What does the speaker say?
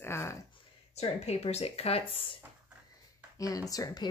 Certain papers it cuts, and certain